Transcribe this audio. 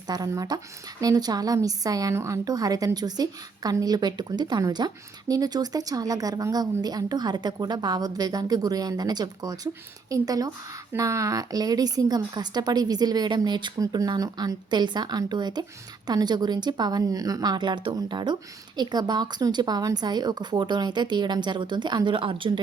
చేస్తారనమాట. నేను చాలా మిస్ అయ్యాను అంటూ హరితను చూసి కన్నీళ్లు పెట్టుకుంది తనుజ. నిన్ను చూస్తే చాలా గర్వంగా ఉంది అంటూ హరిత కూడా భావోద్వేగానికి గురి అయిందని చెప్పుకోవచ్చు. ఇంతలో నా లేడీ సింగం కష్టపడి విజిల్ వేయడం నేర్చుకుంటున్నాను తెలుసా అంటూ అయితే తనుజ గురించి పవన్ మాట్లాడుతూ ఉంటాడు. ఇక బాక్స్ నుంచి పవన్ సాయి ఒక ఫోటోను అయితే తీయడం జరుగుతుంది. అందులో అర్జున్.